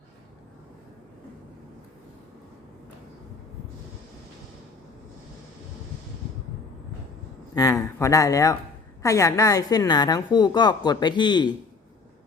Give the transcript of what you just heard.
พอได้แล้ว ถ้าอยากได้เส้นหนาทั้งคู่ก็กดไปที่